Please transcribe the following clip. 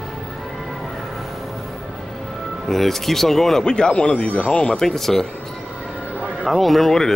And it keeps on going up. We got one of these at home. I think it's a, I don't remember what it is.